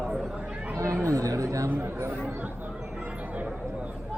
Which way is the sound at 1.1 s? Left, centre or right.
Right.